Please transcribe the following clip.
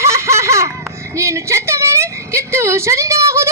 ನೀನು ಸತ್ತ ಮೇಲೆ ಕಿತ್ತು ಸರಿಂದವಾಗುವುದು.